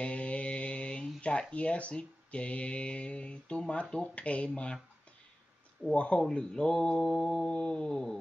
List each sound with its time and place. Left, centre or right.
0.0 s mantra: left
1.5 s speech: left
5.9 s speech: left
6.3 s mantra: centre